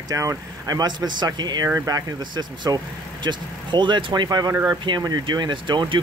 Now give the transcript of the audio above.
Down. I must have been sucking air back into the system. So just hold it at 2500 RPM when you're doing this. Don't do